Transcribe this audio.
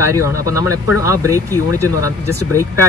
കാര്യമാണ്. അപ്പോൾ നമ്മൾ എപ്പോഴും ആ ബ്രേക്ക് യൂണിറ്റ് എന്ന് പറഞ്ഞാൽ just brake pad.